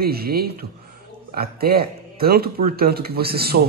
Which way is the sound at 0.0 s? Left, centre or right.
Right.